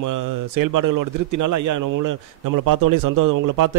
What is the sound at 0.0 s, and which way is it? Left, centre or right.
A man's voice, right.